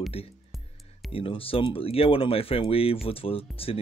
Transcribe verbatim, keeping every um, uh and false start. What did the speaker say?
Dey. You know, some get one of my friend wey vote for Tinubu.